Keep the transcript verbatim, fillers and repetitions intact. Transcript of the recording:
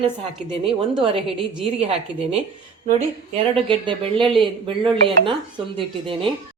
ಮೆಣಸು ಹಾಕಿದ್ದೇನೆ, ಒಂದೂವರೆ ಹಿಡಿ ಜೀರಿಗೆ ಹಾಕಿದ್ದೇನೆ. ನೋಡಿ, ಎರಡು ಗೆಡ್ಡೆ ಬೆಳ್ಳುಳ್ಳಿ ಬೆಳ್ಳುಳ್ಳಿಯನ್ನು ಸುಲಿದಿಟ್ಟಿದ್ದೇನೆ.